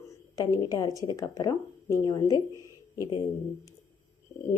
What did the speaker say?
தண்ணி விட்டு அரைச்சதுக்கப்புறம் நீங்கள் வந்து இது.